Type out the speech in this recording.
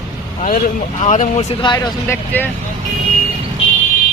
আমাদের মুর্শিদ ভাই রসুন দেখছে।